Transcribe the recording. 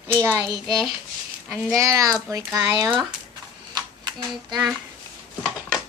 우리가 이제 만들어 볼까요? 일단.